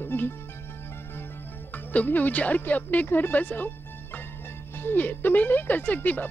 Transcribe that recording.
दूंगी। तुम्हें उजाड़ के अपने घर बसाऊं, ये तो मैं नहीं कर सकती बाबा।